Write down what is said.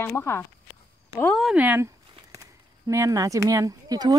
งบ่ค่ะ โอ้ย แม่น แม่นนะ สิแม่น พี่ทูน